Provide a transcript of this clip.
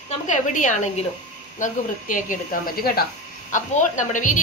നമുക്ക് എവിടെയാണെങ്കിലും നമുക്ക് വൃത്തിയാക്കി എടുക്കാൻ പറ്റും കേട്ടോ. അപ്പോൾ നമ്മുടെ വീഡിയോ.